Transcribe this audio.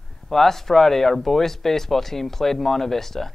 Last Friday, our boys baseball team played Monte Vista.